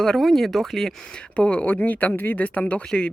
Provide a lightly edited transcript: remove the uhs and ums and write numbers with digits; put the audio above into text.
Пеларгонії дохлі по одній, там дві десь там дохлі.